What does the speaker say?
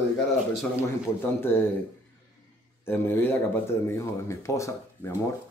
Dedicar a la persona más importante en mi vida, que aparte de mi hijo es mi esposa, mi amor.